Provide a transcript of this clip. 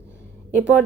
এরপর।